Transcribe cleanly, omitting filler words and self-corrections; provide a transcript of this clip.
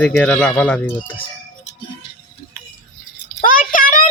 এদিকে এরা লাফালাফি করতেছে।